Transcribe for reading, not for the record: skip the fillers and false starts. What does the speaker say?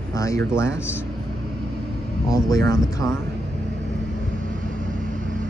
Your glass all the way around the car.